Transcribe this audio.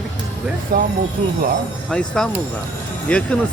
Biz buraya? İstanbul Tuzla. Ha, İstanbul'da. Yakınız.